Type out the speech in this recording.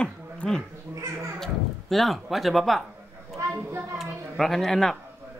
Bilang, wajah bapak. Rasanya enak.